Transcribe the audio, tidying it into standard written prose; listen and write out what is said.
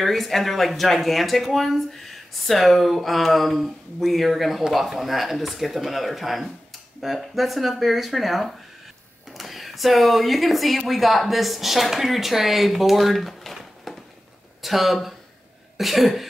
Berries, and they're like gigantic ones. So we are gonna hold off on that and just get them another time. But that's enough berries for now. So you can see we got this charcuterie tray board tub.